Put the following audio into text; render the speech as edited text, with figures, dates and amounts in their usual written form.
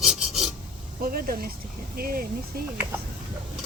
ওইবার দাও নিচ থেকে, এ নিচেই হয়ে গেছে।